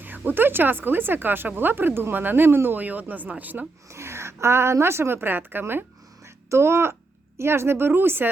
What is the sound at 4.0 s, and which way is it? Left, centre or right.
A woman's voice, right.